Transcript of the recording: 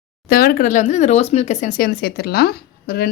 Third கலரில் வந்து இந்த ரோஸ் மில்க் எசன்ஸே வந்து சேர்த்துடலாம். ஒரு 2.